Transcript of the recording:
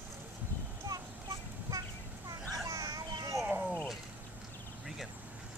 Whoa! Regan.